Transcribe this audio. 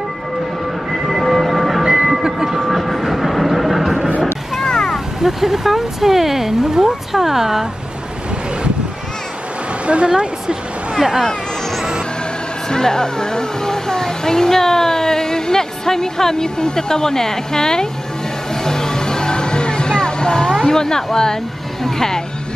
Look at the fountain, the water. Well, the lights are lit up. It's all lit up now. I know. Next time you come, you can go on it, okay? You want that one? Okay.